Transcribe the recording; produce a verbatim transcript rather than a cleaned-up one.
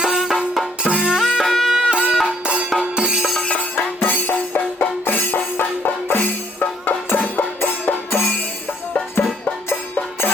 (no speech)